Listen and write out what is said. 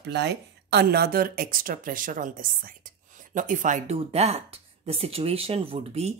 Apply another extra pressure on this side. Now, if I do that, the situation would be